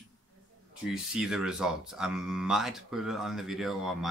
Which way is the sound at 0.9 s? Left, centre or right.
Centre.